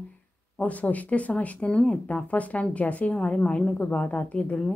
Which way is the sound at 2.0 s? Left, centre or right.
Left.